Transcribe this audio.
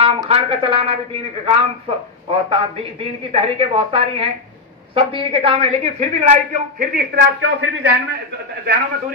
खान का चलाना भी दीन का काम, और दीन की तहरीकें बहुत सारी हैं, सब दीन के काम है, लेकिन फिर भी लड़ाई क्यों, फिर भी इख्तिलाफ क्यों, फिर भी जहनों में दूरी।